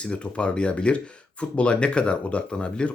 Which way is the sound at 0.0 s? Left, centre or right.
Left.